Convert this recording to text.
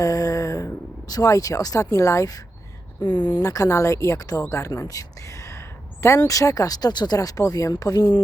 Słuchajcie, ostatni live na kanale i jak to ogarnąć. Ten przekaz, to co teraz powiem, powinien